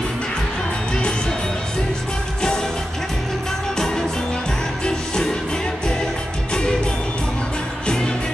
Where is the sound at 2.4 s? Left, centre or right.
Centre.